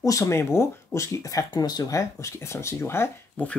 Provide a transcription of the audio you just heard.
उस समय वो उसकी इफेक्टिवनेस जो है, उसकी एफिशिएंसी जो है वो।